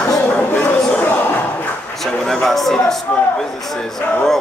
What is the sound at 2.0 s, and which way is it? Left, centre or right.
Speech, centre.